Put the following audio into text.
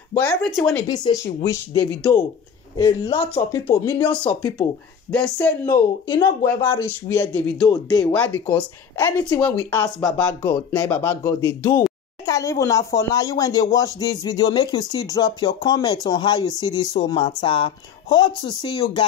But everything wey e be say she wish Davido, a lot of people, millions of people, dem say no, e no go ever reach where Davido dey. Why? Because anything wey we ask Baba God, na Baba God dey do. Make I leave una for now. You wey dey watch this video, make you still drop your comment on how you see this whole matter. Hope to see you guys.